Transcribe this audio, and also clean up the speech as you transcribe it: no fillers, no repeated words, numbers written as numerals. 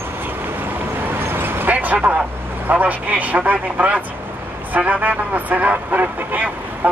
Більше того, на важкій щоденній праці селянину селян виробників.